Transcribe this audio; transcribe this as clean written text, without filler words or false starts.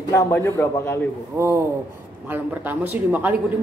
Nambahnya berapa kali, Bu? Oh, malam pertama sih 5 kali gue.